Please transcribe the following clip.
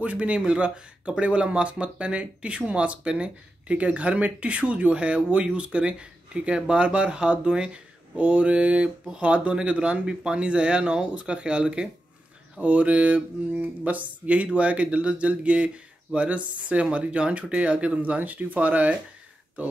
कुछ भी नहीं मिल रहा, कपड़े वाला मास्क मत पहने, टिश्यू मास्क पहने, ठीक है। घर में टिश्यू जो है वो यूज़ करें, ठीक है। बार बार हाथ धोएं और हाथ धोने के दौरान भी पानी ज़ाया ना हो उसका ख्याल रखें। और बस यही दुआ है कि जल्द से जल्द ये वायरस से हमारी जान छूटे। आगे रमज़ान शरीफ आ रहा है। तो।